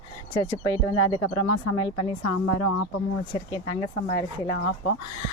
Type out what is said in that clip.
சர்ச்சுக்கு போயிட்டு வந்து அதுக்கப்புறமா சமையல் பண்ணி சாம்பாரும் ஆப்பமும் வச்சுருக்கேன். தங்க சம்பா அரிசியில் ஆப்பம்.